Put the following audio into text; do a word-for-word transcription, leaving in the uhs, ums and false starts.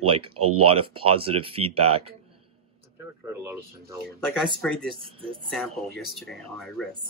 Like a lot of positive feedback. I've never tried a lot of Santal ones. Like I sprayed this, this sample yesterday on my wrist.